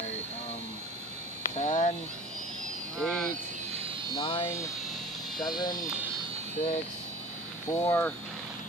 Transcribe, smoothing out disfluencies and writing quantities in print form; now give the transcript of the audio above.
10, 8, 9, 7, 6, 4.